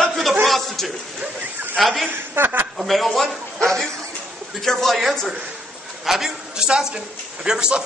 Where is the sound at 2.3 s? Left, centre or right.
Right.